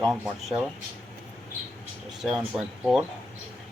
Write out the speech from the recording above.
3.7, 7.4.